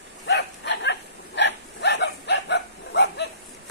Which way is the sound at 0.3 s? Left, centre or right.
Left.